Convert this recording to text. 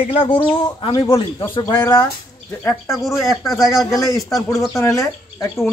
এগুলা গরু আমি বলি দর্শক ভাইয়েরা যে একটা গরু একটা জায়গা গেলে স্থান পরিবর্তন হলে একটু।